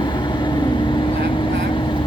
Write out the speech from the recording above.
หลังหลัง